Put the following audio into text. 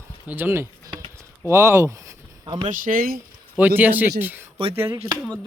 এই জন্যে। ওয়াও, আমরা সেই ঐতিহাসিক। ঐতিহাসিক সেতুর মধ্যে।